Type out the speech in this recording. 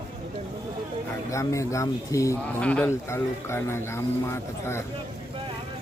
આ ગામે ગામથી ગોંડલ તાલુકાના ગામમાં તથા.